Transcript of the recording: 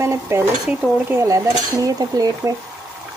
मैंने पहले से ही तोड़ के अलहदा रख लिए थे प्लेट में।